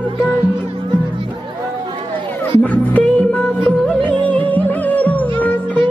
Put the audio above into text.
नाकैमा।